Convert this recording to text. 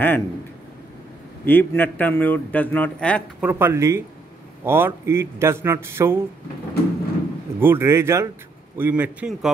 Hand, if Natrum mur does not act properly or it does not show good result, we may think of.